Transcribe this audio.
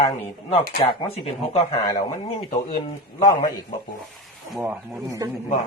างนี่ นอกจากมันสิเป็น6กับ5แล้ว มันมีตัวอื่นร่องมาอีกบ่ปู บ่บ่มี บ่